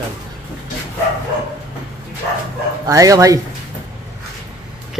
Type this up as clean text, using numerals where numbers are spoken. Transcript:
आएगा भाई।